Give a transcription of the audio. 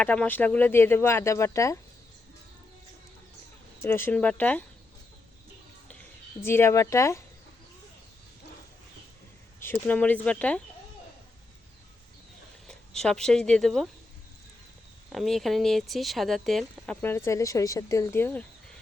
বাটা মশলাগুলো দিয়ে দেবো, আদা বাটা, রসুন বাটা, জিরা বাটা, শুকনো মরিচ বাটা, সবশেষ দিয়ে দেবো। আমি এখানে নিয়েছি সাদা তেল, আপনারা চাইলে সরিষার তেল দিয়েও।